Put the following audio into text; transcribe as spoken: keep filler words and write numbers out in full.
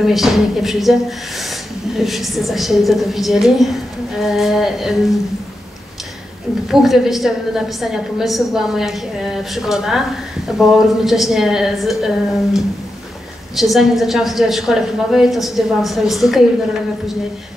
Mieście, że nikt nie przyjdzie. Wszyscy zachcieli, to to widzieli. Punktem wyjściowym do napisania pomysłu była moja przygoda, bo równocześnie z, czy zanim zaczęłam studiować w szkole filmowej, to studiowałam slawistykę i równolegle później.